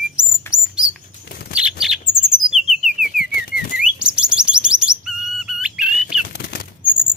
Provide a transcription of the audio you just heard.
(no speech)